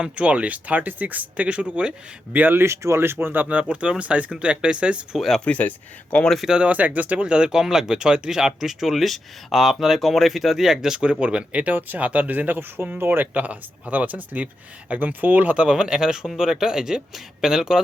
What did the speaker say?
44, 36 থেকে শুরু করে 42, 44 পর্যন্ত আপনারা পড়তে পারবেন। সাইজ কিন্তু একটাই size, free size. কোমরে ফিতা দেওয়া আছে, অ্যাডজাস্টেবল। যাদের কম লাগবে 36, 38, 40, আপনারা এই কোমরে ফিতা দিয়ে অ্যাডজাস্ট করে পড়বেন। এটা হচ্ছে হাতার ডিজাইনটা, খুব সুন্দর একটা হাতা পাচ্ছেন, স্লিভ একদম ফুল হাতা পাবেন। এখানে সুন্দর একটা এই যে প্যানেল করা।